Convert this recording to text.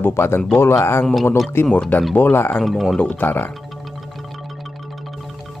Kabupaten Bolaang Mongondow Timur dan Bolaang Mongondow Utara.